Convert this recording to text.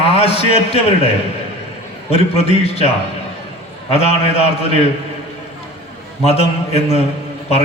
ആശയറ്റവരുടെ ഒരു പ്രതീക്ഷ, അതാണ് യഥാർത്ഥത്തിൽ മതം എന്ന്.